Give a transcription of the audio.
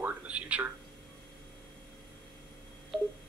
In the future?